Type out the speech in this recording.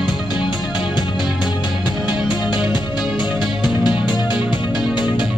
(no speech)